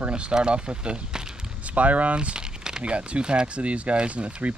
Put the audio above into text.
We're gonna start off with the Spirons. We got 2 packs of these guys in the 3.